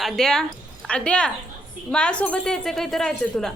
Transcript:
आद्या, आद्या, माझ्यासोबत यायचं काही तर राहायचं तुला?